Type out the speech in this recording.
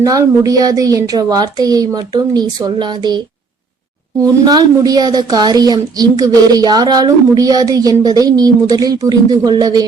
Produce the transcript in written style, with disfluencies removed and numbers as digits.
என்னால் முடியாது என்ற வார்த்தையை மட்டும் நீ சொல்லாதே. உன்னால் முடியாத காரியம் இங்கு வேறு யாராலும் முடியாது என்பதை நீ முதலில் புரிந்து கொள்ள வேண்டும்.